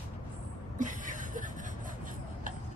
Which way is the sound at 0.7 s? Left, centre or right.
Right.